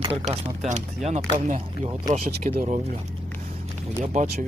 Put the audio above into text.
Каркас на тент. Я, напевне, його трошечки дороблю. Бо я бачу,